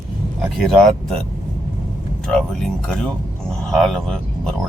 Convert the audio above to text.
આખી રાત ટ્રાવેલિંગ કર્યું અને હાલ હવે બરોડા.